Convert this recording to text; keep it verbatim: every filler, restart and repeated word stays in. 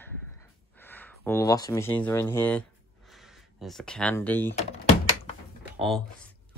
All the washing machines are in here. There's the candy. P O S.